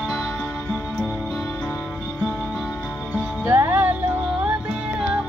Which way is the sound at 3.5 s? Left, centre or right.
Right.